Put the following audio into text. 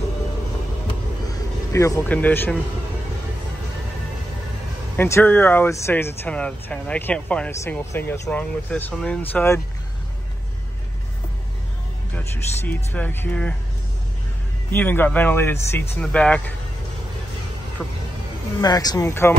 Beautiful condition. Interior, I would say, is a 10 out of 10. I can't find a single thing that's wrong with this on the inside. You got your seats back here. You even got ventilated seats in the back for maximum comfort.